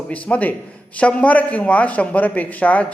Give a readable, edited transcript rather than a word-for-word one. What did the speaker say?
मध्ये 100 किंवा 100पेक्षा.